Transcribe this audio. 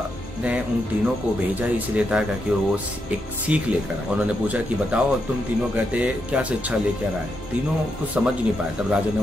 ने उन तीनों को भेजा इसलिए था कि वो एक सीख लेकर आए। उन्होंने पूछा कि बताओ तुम तीनों कहते क्या शिक्षा लेकर आए। तीनों कुछ समझ नहीं पाए। तब राजा ने